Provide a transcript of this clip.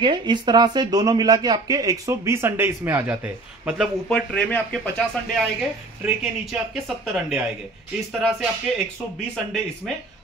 इस तरह से दोनों मिला के आपके 120 अंडे इसमें आ जाते हैं। मतलब ऊपर ट्रे में आपके 50 अंडे आएंगे, ट्रे के नीचे आपके 70 अंडे आएंगे। इस तरह से आपके 120 अंडे इसमें।